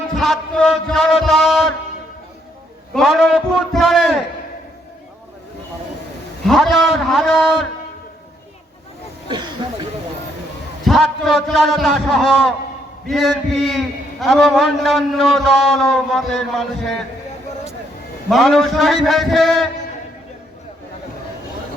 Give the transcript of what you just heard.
ছাত্র জনতার গণঅভ্যুত্থানে হাজার হাজার ছাত্র জনতা সহ বিএনপি এবং অন্যান্য দল ও মতের মানুষ শহীদ হয়েছে।